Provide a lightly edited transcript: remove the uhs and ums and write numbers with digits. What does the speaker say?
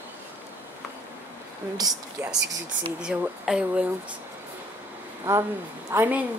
I'm just, yeah, so you can see these other rooms. I'm in.